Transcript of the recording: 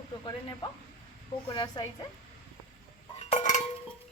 টুকরো করে নেব পকোড়া সাইজে।